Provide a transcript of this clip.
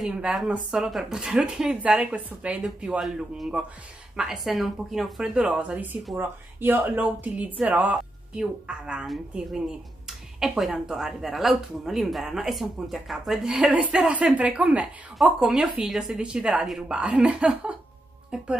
L'inverno solo per poter utilizzare questo plaid più a lungo, ma essendo un pochino freddolosa di sicuro io lo utilizzerò più avanti, quindi. E poi tanto arriverà l'autunno, l'inverno e siamo punti a capo ed resterà sempre con me o con mio figlio se deciderà di rubarmelo. E poi